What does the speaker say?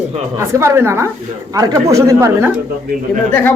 আজকে পারবে না, না আরেকটা পরশু দিন পারবে না। এবার দেখা।